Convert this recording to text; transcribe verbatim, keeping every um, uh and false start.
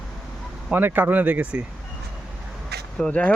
অনেক কার্টুনে দেখেছি। তো যাই হোক।